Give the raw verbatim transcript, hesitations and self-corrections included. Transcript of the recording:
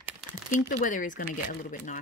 I think the weather is gonna get a little bit nicer.